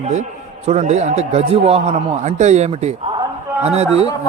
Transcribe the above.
చూడండి, అంటే గజి వాహనము అంటే ఏమిటి అనేది.